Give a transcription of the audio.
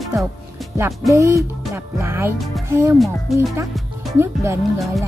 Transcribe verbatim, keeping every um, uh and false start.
Tục lặp đi lặp lại theo một quy tắc nhất định gọi là.